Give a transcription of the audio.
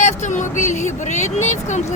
Автомобіль гібридний в